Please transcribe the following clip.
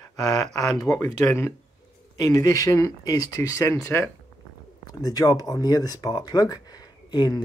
And what we've done in addition is to center the job on the other spark plug in.